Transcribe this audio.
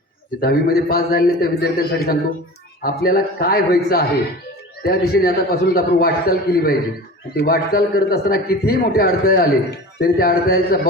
जे दहावीमध्ये पास झालेले त्या विद्यार्थ्यांसाठी सांगतो, आपल्याला काय व्हायचं आहे त्या दिशेने आतापासूनच आपण वाटचाल केली पाहिजे. आणि ती वाटचाल करत असताना कितीही मोठे अडथळे आले तरी त्या अडथळ्याचा.